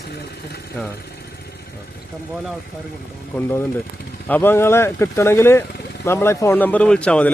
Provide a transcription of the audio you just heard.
ഇഷ്ടംപോലെ ആൾക്കാർ കൊണ്ടുപോകുന്നുണ്ട്. അപ്പൊ നിങ്ങളെ കിട്ടണമെങ്കിൽ നമ്മളെ ഫോൺ നമ്പർ വിളിച്ചാൽ മതി.